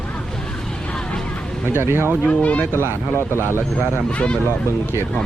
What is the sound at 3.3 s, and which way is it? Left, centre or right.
Speech, right.